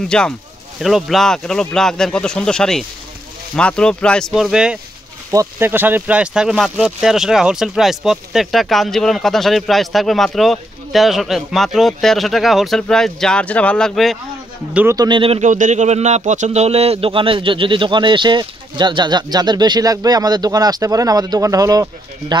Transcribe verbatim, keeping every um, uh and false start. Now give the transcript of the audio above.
জাম, এটা হলো ব্ল্যাক, এটা হলো ব্ল্যাক। দেন কত সুন্দর শাড়ি, মাত্র প্রাইস পড়বে, প্রত্যেকটা শাড়ির প্রাইস থাকবে মাত্র তেরোশো টাকা হোলসেল প্রাইস। প্রত্যেকটা কাঞ্চিপুরম কাতান শাড়ির প্রাইস থাকবে মাত্র তেরোশো, মাত্র তেরোশো টাকা হোলসেল প্রাইস। যার যেটা ভালো লাগবে দ্রুত নিয়ে নেবেন, কেউ দেরি করবেন না। পছন্দ হলে দোকানে, যদি দোকানে এসে যাদের বেশি লাগবে আমাদের দোকানে আসতে পারেন। আমাদের দোকানটা হলো ঢাকা।